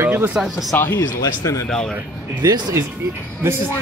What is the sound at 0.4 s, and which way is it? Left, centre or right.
Speech, centre.